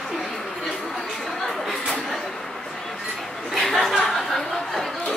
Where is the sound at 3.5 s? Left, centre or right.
Centre.